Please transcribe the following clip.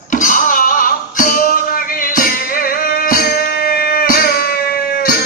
அப்போதகிலே.